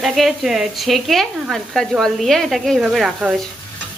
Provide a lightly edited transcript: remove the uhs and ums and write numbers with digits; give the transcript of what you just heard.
এটাকে ছেঁকে হালকা জল দিয়ে এটাকে এইভাবে রাখা হয়েছে।